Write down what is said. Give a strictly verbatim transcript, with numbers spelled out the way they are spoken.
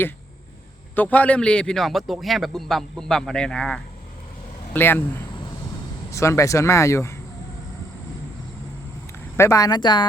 ตกพ่อเริ่มเลพี่น้องบ่ตกแห้งแบบบึมบัมบึมบัมอะไรนะ แลน สวนไปสวนมาอยู่ bye bye นะจ๊ะ